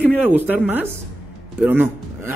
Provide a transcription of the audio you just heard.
Que me iba a gustar más, pero no.